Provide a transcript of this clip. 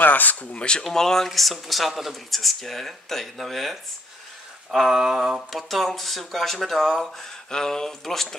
Obrázkům, takže omalovánky jsou pořád na dobré cestě, to je jedna věc. A potom, co si ukážeme dál, bylo